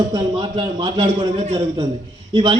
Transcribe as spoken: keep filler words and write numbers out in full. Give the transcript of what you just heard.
మాట్లా మాట్లాడుకోవడమే జరుగుతుంది. ఇవన్నీ.